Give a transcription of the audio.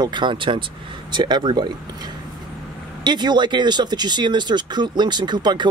Content to everybody. If you like any of the stuff that you see in this, there's links and coupon codes.